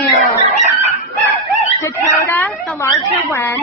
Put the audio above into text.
Dakota, the larger one.